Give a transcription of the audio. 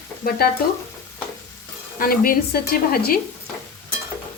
बटाटो आणि बीन्सची भाजी.